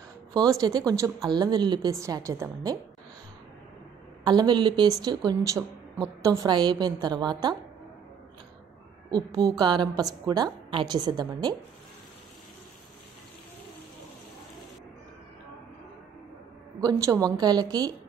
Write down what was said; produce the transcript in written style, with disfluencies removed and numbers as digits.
First అయితే కొంచెం అల్లం వెల్లుల్లి పేస్ట్ యాడ్ చేద్దామండి. అల్లం వెల్లుల్లి పేస్ట్ కొంచెం మొత్తం ఫ్రై అయిపోయిన తర్వాత ఉప్పు, కారం, పసుపు కూడా యాడ్ చేసేద్దామండి. కొంచెం వంకాయలకి